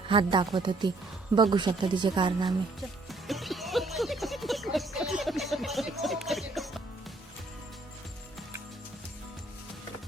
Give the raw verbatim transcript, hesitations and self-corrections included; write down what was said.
हात दाखवत होती. बघू शकता तिचे कारनामे.